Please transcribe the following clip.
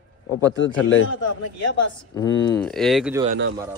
वो पत्ते थल्ले। तो आपने किया बस। एक जो है ना हमारा।